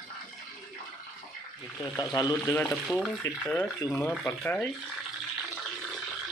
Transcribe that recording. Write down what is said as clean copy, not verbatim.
Kita tak salut dengan tepung, kita cuma pakai.